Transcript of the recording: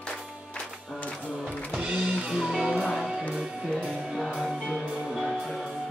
I don't need you like you think I do. I just